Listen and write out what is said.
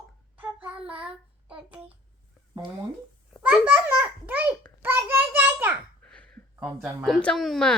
파파마 여기. 멍멍이? 파파마 여기 바다자자. 꼼짝마. 꼼짝마.